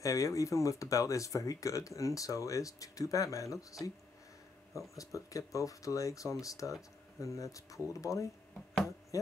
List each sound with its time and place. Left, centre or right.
0.0 s speech: left